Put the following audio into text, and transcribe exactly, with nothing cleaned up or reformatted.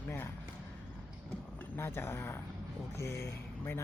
เนี่ย น่าจะ โอเคไม่น่า